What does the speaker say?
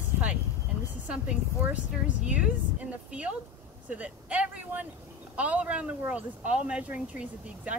Height. And this is something foresters use in the field so that everyone all around the world is all measuring trees at the exact